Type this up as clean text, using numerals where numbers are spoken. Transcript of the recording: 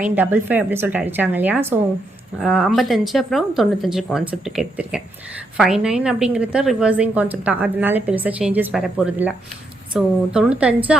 955 அப்படின்னு சொல்லிட்டு அடித்தாங்க இல்லையா? ஸோ 55 அப்புறம் 95 கான்செப்ட்டுக்கு எடுத்திருக்கேன். 59 அப்படிங்கிறது ரிவர்சிங் கான்செப்ட் தான், அதனால பெருசாக சேஞ்சஸ் வர போகிறதில்ல. ஸோ 95.